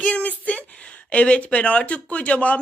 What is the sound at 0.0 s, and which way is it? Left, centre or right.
Speech, left.